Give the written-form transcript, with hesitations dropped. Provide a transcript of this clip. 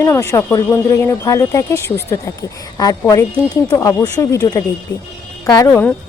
আমার সকল বন্ধুরা যেন ভালো থাকে, সুস্থ থাকে। আর পরের দিন কিন্তু অবশ্যই ভিডিওটা দেখবে, কারণ।